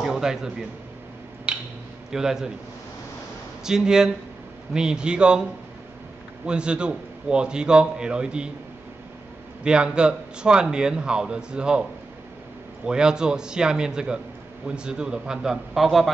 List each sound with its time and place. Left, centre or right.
0.0 s a man's voice: centre
1.5 s a sound: centre
2.0 s a man's voice: centre
3.6 s a man's voice: centre
6.4 s a man's voice: centre
9.6 s a man's voice: centre
12.8 s a man's voice: centre